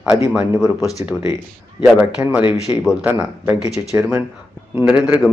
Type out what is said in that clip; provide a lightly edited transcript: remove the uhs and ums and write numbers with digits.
आदी मान्यवर उपस्थित होते. या व्याख्यानमालेविषयी बोलताना बँकेचे चेअरमन नरेंद्र.